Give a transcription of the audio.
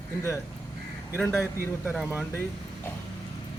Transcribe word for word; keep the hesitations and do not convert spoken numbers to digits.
இந்த இரண்டாயிரத்தி இருபத்தாறாம் ஆண்டு.